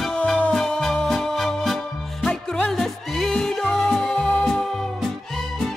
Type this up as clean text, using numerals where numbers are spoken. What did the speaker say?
Ay, cruel destino.